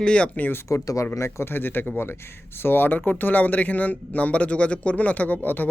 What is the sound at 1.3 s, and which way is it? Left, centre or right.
Speech, left.